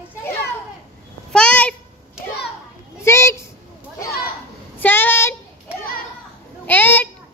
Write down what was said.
5, 6, 7, 8.